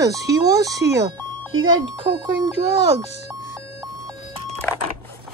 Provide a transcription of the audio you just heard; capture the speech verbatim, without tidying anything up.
He was here. He got coke and drugs.